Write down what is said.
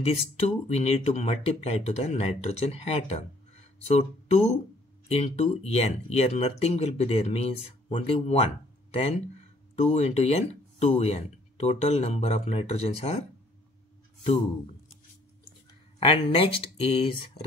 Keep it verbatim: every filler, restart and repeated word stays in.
This two we need to multiply to the nitrogen atom. So two into n, here nothing will be there, means only one. Then two into n, two n. Total number of nitrogens are two. And next is